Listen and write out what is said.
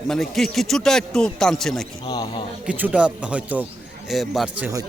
মানে কি কিছুটা একটু টানছে নাকি? হ্যাঁ হ্যাঁ, কিছুটা হয়তো বাড়ছে হয়তো।